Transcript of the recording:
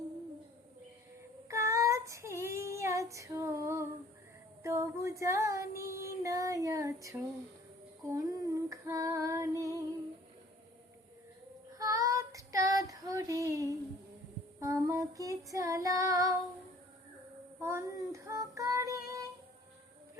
কাছেই আছো তবু জানি না আছো কোনখানে। হাতটা ধরে আমাকে চালাও অন্ধকারে।